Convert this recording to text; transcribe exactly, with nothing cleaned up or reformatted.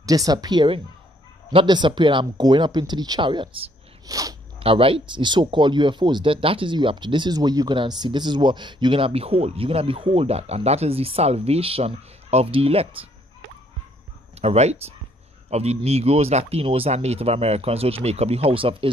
Disappearing. Not disappearing, I'm going up into the chariots. All right? The so-called U F Os. That, that is the rapture. This is what you're gonna see. This is what you're gonna behold. You're gonna behold that. And that is the salvation of the elect. All right? Of the Negroes, Latinos, and Native Americans, which make up the house of Israel.